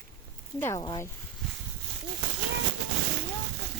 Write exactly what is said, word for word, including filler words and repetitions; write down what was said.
Давай. І ще.